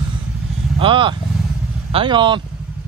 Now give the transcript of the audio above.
Hang on.